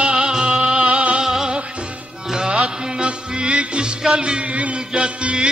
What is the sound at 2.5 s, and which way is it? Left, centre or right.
Music, right.